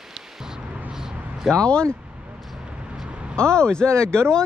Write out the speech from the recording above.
Got one? Oh, is that a good one?